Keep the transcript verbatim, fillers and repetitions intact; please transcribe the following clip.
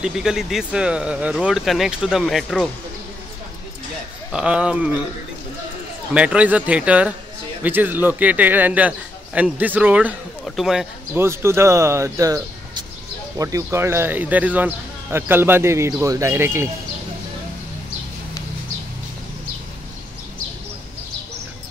Typically this uh, road connects to the metro. Um, metro is a theater which is located, and uh, and this road to my goes to the the what you call uh, there is one uh, Kalbadevi, it goes directly.